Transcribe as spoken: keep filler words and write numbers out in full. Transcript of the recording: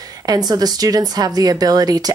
And so the students have the ability to